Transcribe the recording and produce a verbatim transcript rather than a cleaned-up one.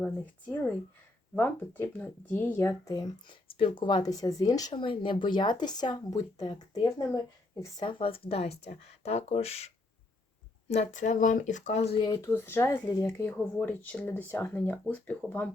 Цілей вам потрібно діяти, спілкуватися з іншими, не боятися, будьте активними, і все у вас вдасться. Також на це вам і вказує і туз жезлів, який говорить, що для досягнення успіху вам